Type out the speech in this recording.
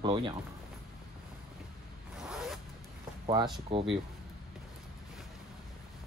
Lỗ nhỏ. Khóa Scoville.